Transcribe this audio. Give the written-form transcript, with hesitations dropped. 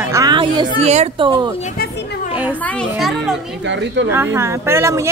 Ay, es cierto. En muñeca sí mejor, más en carro lo mismo. En carrito lo mismo. Ajá, pero la muñeca.